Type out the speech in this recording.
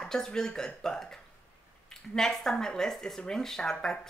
Just really good book. Next on my list is Ring Shout by